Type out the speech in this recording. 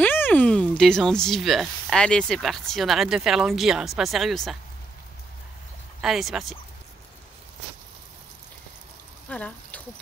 Des endives. Allez, c'est parti. On arrête de faire l'anguille, hein. C'est pas sérieux ça. Allez, c'est parti. Voilà, trop.